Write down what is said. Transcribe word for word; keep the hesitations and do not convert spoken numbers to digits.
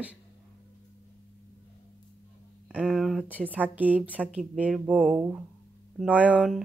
হচ্ছে সাকিব, সাকিবের বউ নয়ন।